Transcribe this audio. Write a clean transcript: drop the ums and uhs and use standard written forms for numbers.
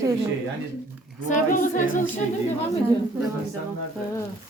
Şey yani dua Serpil abla sen çalışıyorsun değil mi? Devam ediyorsun. İnsanlar da.